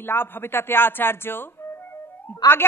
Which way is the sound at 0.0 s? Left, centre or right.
Left.